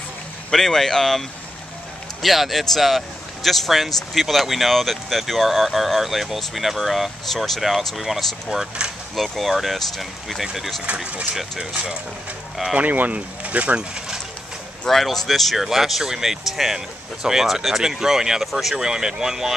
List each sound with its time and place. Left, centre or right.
0.5 s speech: centre
2.2 s speech: centre
12.7 s speech: right; by 14.2 s centre
14.9 s speech: centre